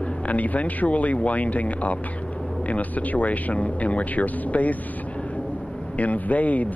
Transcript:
And eventually winding up in a situation in which your space invades.